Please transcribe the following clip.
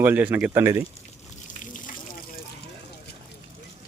కొనుగోలు చేసిన గిత్తండి ఇది.